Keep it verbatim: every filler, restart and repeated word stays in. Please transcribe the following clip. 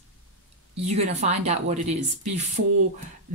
You're gonna find out what it is before.